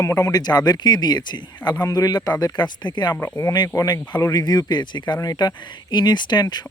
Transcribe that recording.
মোটামুটি যাদেরকেই দিয়েছি আলহামদুলিল্লাহ তাদের কাছ থেকে আমরা অনেক অনেক ভালো রিভিউ পেয়েছি, কারণ এটা ইনস্ট্যান্ট।